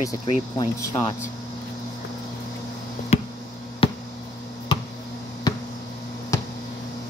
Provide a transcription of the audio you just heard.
Here's a three-point shot.